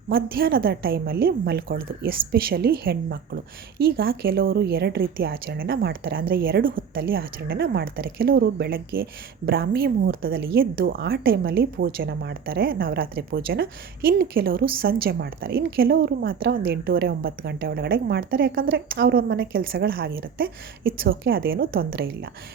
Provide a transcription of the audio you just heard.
ಮಧ್ಯಾಹ್ನದ ಟೈಮಲ್ಲಿ ಮಲ್ಕೊಳ್ಳೋದು, ಎಸ್ಪೆಷಲಿ ಹೆಣ್ಮಕ್ಳು. ಈಗ ಕೆಲವರು ಎರಡು ರೀತಿ ಆಚರಣೆನ ಮಾಡ್ತಾರೆ, ಅಂದರೆ ಎರಡು ಹೊತ್ತಲ್ಲಿ ಆಚರಣೆನ ಮಾಡ್ತಾರೆ. ಕೆಲವರು ಬೆಳಗ್ಗೆ ಬ್ರಾಹ್ಮಿ ಮುಹೂರ್ತದಲ್ಲಿ ಎದ್ದು ಆ ಟೈಮಲ್ಲಿ ಪೂಜೆನ ಮಾಡ್ತಾರೆ, ನವರಾತ್ರಿ ಪೂಜೆನ. ಇನ್ನು ಕೆಲವರು ಸಂಜೆ ಮಾಡ್ತಾರೆ. ಇನ್ನು ಕೆಲವರು ಮಾತ್ರ ಒಂದು 8:30 9 ಗಂಟೆ ಒಳಗಡೆ ಮಾಡ್ತಾರೆ. ಯಾಕಂದರೆ ಅವ್ರವ್ರ ಮನೆ ಕೆಲಸಗಳು ಹಾಗಿರುತ್ತೆ. It's okay, ಅದೇನು ತೊಂದರೆ ಇಲ್ಲ.